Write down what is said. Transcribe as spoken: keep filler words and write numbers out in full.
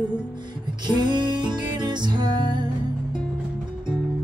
A king in his hand.